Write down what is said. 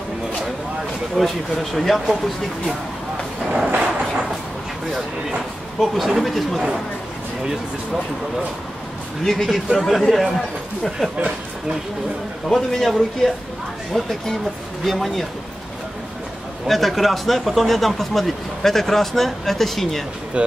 Нормально. Очень хорошо. Я фокусник Пим. Очень приятно. Фокусы любите смотреть? Ну, если бесплатно, то да. Никаких проблем. Ну и что? А вот у меня в руке вот такие вот две монеты. Это красная, потом я дам посмотреть. Это красная, это синяя.